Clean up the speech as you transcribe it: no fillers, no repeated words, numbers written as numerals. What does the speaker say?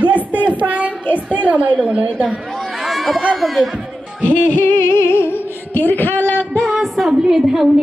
यस्तै फ्र्याङ्क, यस्तै रमाइलो हुनु है त। अब अर्को गीत। हे हे तिर्खा लाग्दा सबले धाउने।